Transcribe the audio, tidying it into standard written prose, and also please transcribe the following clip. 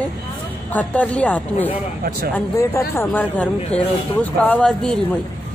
पत्थर लिया हाथ में। और बैठा था हमारे घर में फेरो, तो उसको आवाज दी रही मैं।